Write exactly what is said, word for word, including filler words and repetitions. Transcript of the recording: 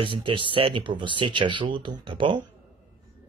Eles intercedem por você, te ajudam, tá bom?